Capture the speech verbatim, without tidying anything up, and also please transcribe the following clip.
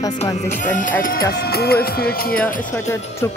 Dass man sich dann als Gast wohlfühlt hier. Ist heute